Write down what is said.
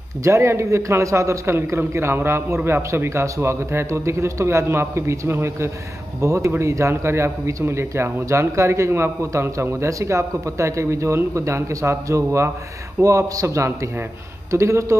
जारी आंटी देखने वाले साथ दर्शकों विक्रम की राम राम और भी आप सभी का स्वागत है। तो देखिए दोस्तों, आज मैं आपके बीच में हूँ, एक बहुत ही बड़ी जानकारी आपके बीच में लेके आया हूँ। जानकारी के मैं आपको बताना चाहूँगा, जैसे कि आपको पता है कि जो अनिल कदियान के साथ जो हुआ वो आप सब जानते हैं। तो देखिए दोस्तों,